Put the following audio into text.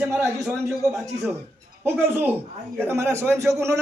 મારા હજુ સ્વયંસેવકો બાકી છે. હું કહું છું કે તમારા સ્વયંસેવકોનો.